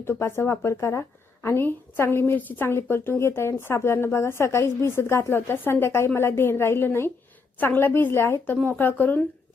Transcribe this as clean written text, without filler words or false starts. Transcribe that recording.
तुपाचा वापर करा आणि चांगली मिरची चांगली परतून घेता आणि साबुदाणा बघा, सकाळीच भिजत घातला होता, संध्याकाळी मला ध्यान राहिलं नाही, चांगला भिजला आहे तर मोकळा करून.